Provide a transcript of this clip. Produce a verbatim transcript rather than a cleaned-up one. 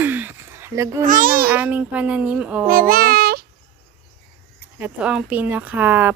Laguna ng aming pananim, oh. Bye-bye. Ito ang pinaka